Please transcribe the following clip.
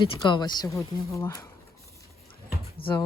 Кава сьогодні була. За